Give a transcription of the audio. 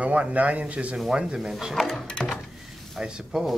I want 9 inches in one dimension, I suppose.